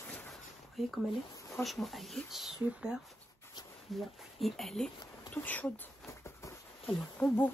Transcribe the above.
Vous voyez comme elle est? Franchement, elle est super bien. Et elle est toute chaude. Elle est.